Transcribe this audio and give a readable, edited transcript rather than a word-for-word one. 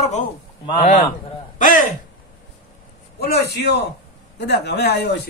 ભાઉ. માં. ભાઈ, ઓલો શિયો કદાચ હવે આવ્યો છે.